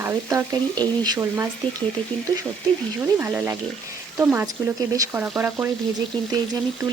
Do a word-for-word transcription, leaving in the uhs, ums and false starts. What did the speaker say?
লাউয়ের তরকারি এই শোল মাছ দিয়ে খেতে কিন্তু সত্যি ভীষণই ভালো লাগে। তো মাছগুলোকে বেশ কড়া কড়া করে ভেজে কিন্তু এই যে আমি তুলে।